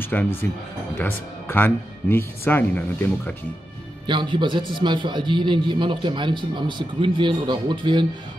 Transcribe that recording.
Zustände sind. Und das kann nicht sein in einer Demokratie. Ja, und ich übersetze es mal für all diejenigen, die immer noch der Meinung sind, man müsse grün wählen oder rot wählen.